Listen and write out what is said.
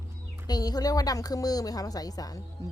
อย่างนี้เขาเรียกว่าดำคือมือไหมคะภาษาอีสาน?